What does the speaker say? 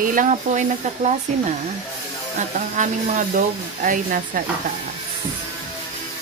Kailangan po ay nagkaklase na at ang aming mga dog ay nasa itaas.